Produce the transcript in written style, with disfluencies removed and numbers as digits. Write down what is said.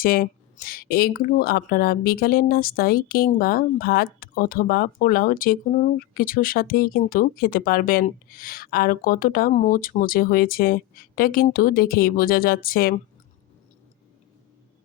এগুলো আপনারা বিকালের নাস্তায় কিংবা ভাত অথবা পোলাও যে কোনো কিছুর সাথেই কিন্তু খেতে পারবেন। আর কতটা মুচমুচে হয়েছে এটা কিন্তু দেখেই বোঝা যাচ্ছে।